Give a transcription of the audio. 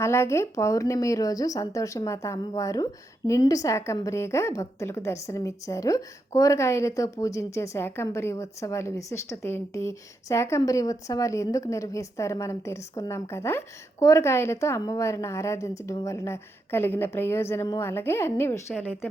అలాగే పౌర్ణమి రోజు సంతోషిమాత అమ్మవారు నిండు శాకంబరిగా భక్తులకు దర్శనమిచ్చారు. కూరగాయలతో పూజించే శాకంబరి ఉత్సవాలు విశిష్టత ఏంటి, శాకంబరి ఉత్సవాలు ఎందుకు నిర్వహిస్తారు మనం తెలుసుకున్నాం కదా. కూరగాయలతో అమ్మవారిని ఆరాధించడం వలన కలిగిన ప్రయోజనము, అలాగే అన్ని విషయాలు అయితే.